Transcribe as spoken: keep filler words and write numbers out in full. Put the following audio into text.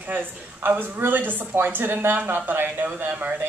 Because I was really disappointed in them, not that I know them or they